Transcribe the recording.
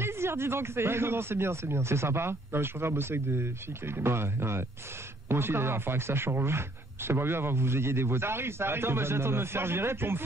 Plaisir, dis donc. C'est. Ouais, non, c'est bien, c'est bien. C'est sympa. Non, mais je préfère bosser avec des filles qu'avec des mecs. Ouais. Moi aussi d'ailleurs, il faudra que ça change. J'aimerais bien avoir que vous ayez des voix. Ça arrive, ça arrive. Attends, moi j'attends de me faire virer pour me